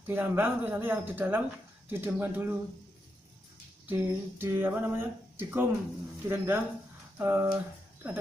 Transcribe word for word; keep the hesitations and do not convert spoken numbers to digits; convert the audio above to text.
Dirambang, terus nanti yang di dalam didiamkan dulu, di, di apa namanya, dikum, direndam, eh, ada.